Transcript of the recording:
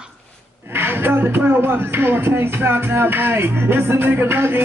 Got the crowd watching, so I can't stop now, man. It's a nigga lucky.